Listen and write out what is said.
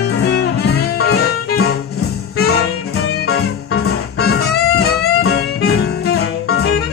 (no speech)